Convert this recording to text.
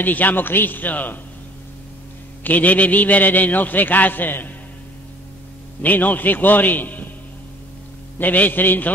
Diciamo Cristo, che deve vivere nelle nostre case, nei nostri cuori, deve essere.